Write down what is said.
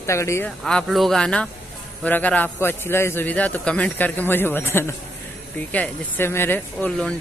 तगड़ी है। आप लोग आना और अगर आपको अच्छी लगी सुविधा तो कमेंट करके मुझे बताना, ठीक है, जिससे मेरे और लोन।